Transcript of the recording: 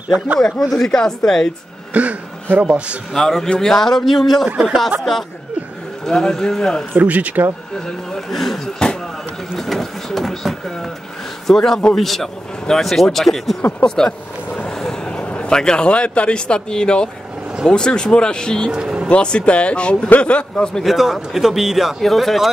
Jak mu to říká strejc? Hrobař. Náhrobní umělec. Náhrobní umělec Procházka. Náhrobní umělec. Růžička. Co pak nám povíš? No, ať seš tam taky. Stop. Tak hele, tady statní, no. Vousy už mu raší, vlasy též. Je to bída. Je to Cčko.